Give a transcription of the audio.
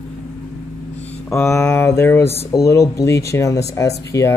There was a little bleaching on this SPS.